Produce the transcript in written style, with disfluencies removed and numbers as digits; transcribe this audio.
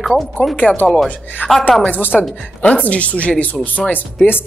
Como que é a tua loja? Ah, tá, mas você tá... Antes de sugerir soluções, pesquise.